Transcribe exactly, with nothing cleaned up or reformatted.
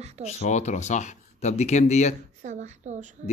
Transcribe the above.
شاطرة صح. طب دي كام ديت؟ سبعتاشر. دي.